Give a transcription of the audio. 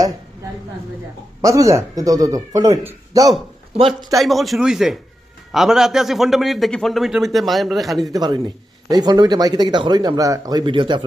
মাছ ভাজা। তো তো তো 15 মিনিট যাও, তোমার টাইম এখন শুরু হয়েছে। আমরা রাতে আছে 15 মিনিট, দেখি 15 মিনিটের মধ্যে মায় আমরা খানি দিতে পারিনি। এই 15 মিনিটে মাইকিতে কিতা করেন আমরা ওই ভিডিওতে।